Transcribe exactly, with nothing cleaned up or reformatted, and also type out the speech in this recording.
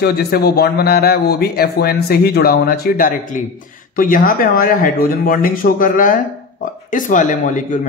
और जिससे वो बॉन्ड बना रहा है वो भी F O N से ही जुड़ा होना चाहिए डायरेक्टली। तो यहाँ पे हमारे hydrogen bonding show कर रहा है और इस वाले मॉलिक्यूल में।